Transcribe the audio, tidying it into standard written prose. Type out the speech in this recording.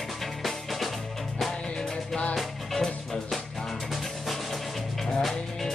Ain't it like Christmas time? Ain't